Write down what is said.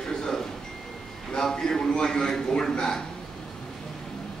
Sir, मैं आपके लिए बोलूँगा, you are a gold man.